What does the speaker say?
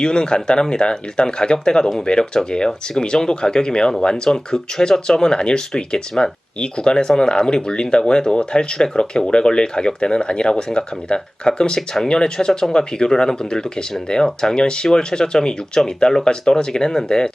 이유는 간단합니다. 일단 가격대가 너무 매력적이에요. 지금 이 정도 가격이면 완전 극최저점은 아닐 수도 있겠지만 이 구간에서는 아무리 물린다고 해도 탈출에 그렇게 오래 걸릴 가격대는 아니라고 생각합니다. 가끔씩 작년의 최저점과 비교를 하는 분들도 계시는데요. 작년 10월 최저점이 6.2달러까지 떨어지긴 했는데